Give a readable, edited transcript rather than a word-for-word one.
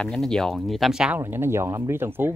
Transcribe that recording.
Nhánh nó giòn như 86 rồi, nhánh nó giòn lắm. Lý Tân Phú.